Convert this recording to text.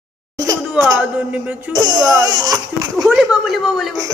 শুধু আদর নেবে, শুধু আদর, শুধু। ওলে বাবলে বাবলে বাবলে।